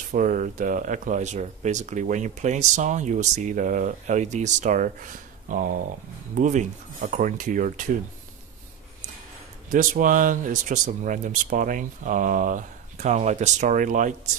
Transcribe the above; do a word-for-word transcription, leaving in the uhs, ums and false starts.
For the equalizer. Basically, when you play a song, you will see the L E D start uh, moving according to your tune. This one is just some random spotting, uh, kind of like the starry light.